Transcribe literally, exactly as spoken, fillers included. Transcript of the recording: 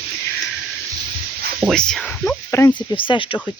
Ось, ну, в принципі, все, що хотіла.